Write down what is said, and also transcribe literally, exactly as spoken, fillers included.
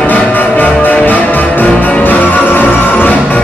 (no speech)